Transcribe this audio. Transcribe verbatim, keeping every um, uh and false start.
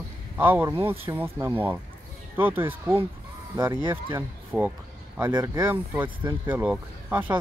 aur mult și mult nămol. Totul e scump, dar ieftin foc. Alergăm toți stând pe loc. Așa.